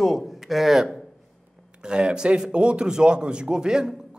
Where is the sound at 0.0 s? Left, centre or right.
Centre.